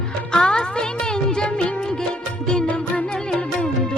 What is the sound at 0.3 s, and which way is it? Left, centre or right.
Music, centre.